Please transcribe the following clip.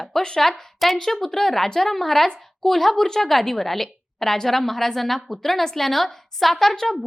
पश्चात त्यांचे पुत्र राजाराम महाराज कोल्हापूरच्या गादीवर आले. राजाराम महाराजांना पुत्र नसल्यानं सातारच्या.